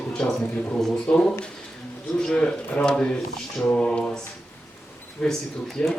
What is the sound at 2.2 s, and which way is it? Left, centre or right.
Speech, left.